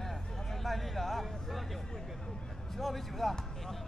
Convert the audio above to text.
他们卖力了啊！12比9的。